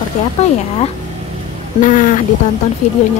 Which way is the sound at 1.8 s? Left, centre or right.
Left.